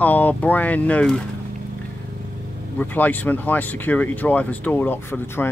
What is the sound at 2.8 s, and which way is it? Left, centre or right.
Speech, centre.